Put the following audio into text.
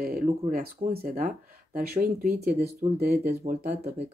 Lucruri ascunse, da? Dar și o intuiție destul de dezvoltată pe